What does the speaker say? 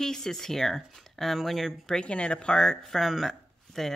Pieces here. When you're breaking it apart from the